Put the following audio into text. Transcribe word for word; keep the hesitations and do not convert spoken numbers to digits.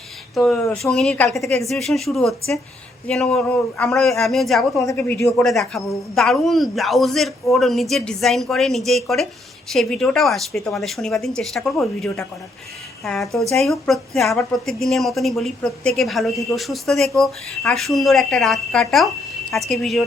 তো সঙ্গিনীর কালকে থেকে এক্সিবিশন শুরু হচ্ছে, যেন ওর আমরা আমিও যাবো, তোমাদেরকে ভিডিও করে দেখাবো। দারুণ ব্লাউজের ওর নিজের ডিজাইন করে, নিজেই করে, সেই ভিডিওটাও আসবে তোমাদের। শনিবার দিন চেষ্টা করবো ওই ভিডিওটা করার। তো যাই হোক, প্রত্যেক আবার প্রত্যেক দিনের মতনই বলি, প্রত্যেকে ভালো থেকো, সুস্থ থেকো, আর সুন্দর একটা রাত কাটাও। আজকে ভিডিও।